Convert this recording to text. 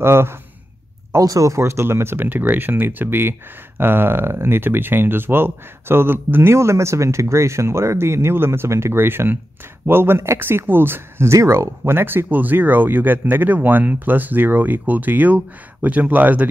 Also, of course, the limits of integration need to be changed as well. So the new limits of integration, what are the new limits of integration? Well, when x equals 0, you get negative 1 plus 0 equal to u, which implies that